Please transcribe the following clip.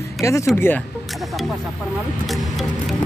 कैसे छूट गया?